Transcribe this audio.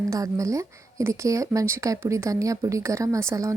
ಅದಾದಮೇಲೆ ಇದಕ್ಕೆ ಮೆಣ್ಸಿನ್ಕಾಯಿ ಪುಡಿ, ಧನಿಯಾ ಪುಡಿ, ಗರಂ ಮಸಾಲ.